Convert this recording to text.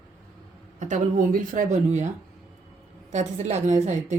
आता आपण बोंबील फ्राय बनवूया. त्यासाठी लागणारे साहित्य.